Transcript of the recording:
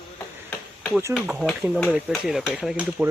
প্রচুর ঘট কিন্তু আমরা দেখতে পাচ্ছি। দেখো এখানে কিন্তু পড়ে।